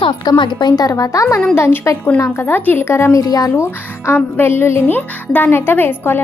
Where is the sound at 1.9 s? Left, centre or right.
Left.